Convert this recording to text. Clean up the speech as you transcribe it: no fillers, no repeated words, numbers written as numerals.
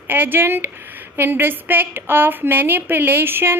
agent in respect of manipulation.